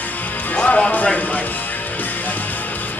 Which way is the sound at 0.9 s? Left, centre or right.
Left.